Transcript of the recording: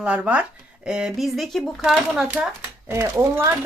Var. Bizdeki bu karbonata onlar.